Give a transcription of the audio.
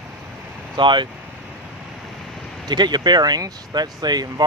So to get your bearings, that's the